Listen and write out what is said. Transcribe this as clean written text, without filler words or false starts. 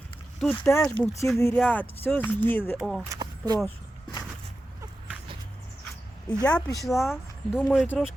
Тут теж був цілий ряд, все з'їли. О, прошу. І я пішла, думаю, трошки.